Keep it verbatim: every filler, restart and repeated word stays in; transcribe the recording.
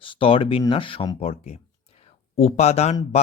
স্তরবিন্যাস সম্পর্কে। উপাদান বা।